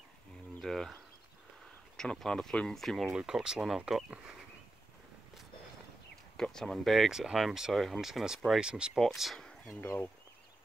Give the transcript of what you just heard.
And I'm trying to plant a few more leucoxylon. I've got some in bags at home, so I'm just going to spray some spots and I'll